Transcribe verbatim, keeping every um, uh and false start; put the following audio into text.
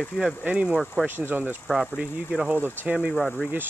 If you have any more questions on this property, you get a hold of Tammy Rodriguez.